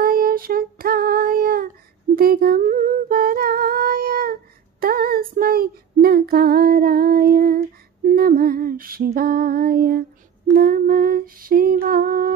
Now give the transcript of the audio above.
शुद्धाय दिगंबराय तस्मै नकाराय नमः शिवाय, नमः शिवाय।